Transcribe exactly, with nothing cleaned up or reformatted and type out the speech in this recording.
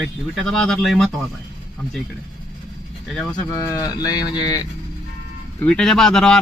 विट्याचा बाजार लय महत्वाचा आहे आमच्या इकडे. त्याच्यावर सगळं लय म्हणजे विट्याच्या बाजारावर.